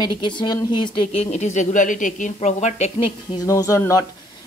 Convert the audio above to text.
Medication he is taking, it is regularly taken, proper technique he knows or not.